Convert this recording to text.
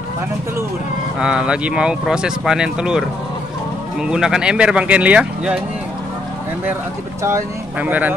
Panen telur. Nah, lagi mau proses panen telur menggunakan ember Bang Kenli ya? Ya, ini ember anti pecah ini. Ember anti.